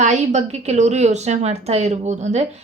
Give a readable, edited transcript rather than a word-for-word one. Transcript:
ತಾಯಿ ಬಗ್ಗೆ ಕೆಲವರು ಯೋಚನೆ ಮಾಡ್ತಾ ಇರ್ಬೋದು. ಅಂದರೆ.